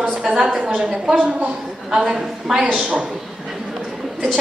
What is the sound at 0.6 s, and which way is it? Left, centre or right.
A woman's voice, right.